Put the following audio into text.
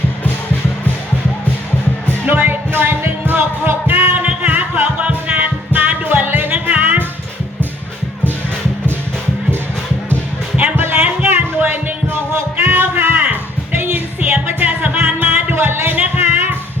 หน่วย1669นะคะ ขอความกรุณามาด่วนเลยนะคะ Ambulance ค่ะหน่วย1669ค่ะ ได้ยินเสียงประชาสัมพันธ์มาด่วนเลยนะคะ